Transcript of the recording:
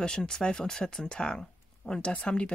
Zwischen 12 und 14 Tagen. Und das haben die